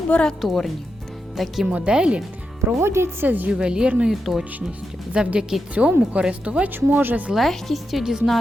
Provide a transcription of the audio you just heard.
Лабораторні. Такі моделі проводяться з ювелірною точністю. Завдяки цьому користувач може з легкістю дізнатися.